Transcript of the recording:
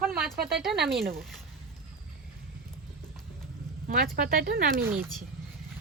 এখন মাছ পাতাটা নামিয়ে নেব। মাছ পাতাটা নামিয়ে নিয়েছি।